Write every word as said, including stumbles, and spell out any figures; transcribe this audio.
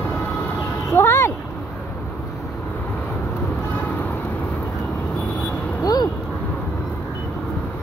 Sohan. Hmm.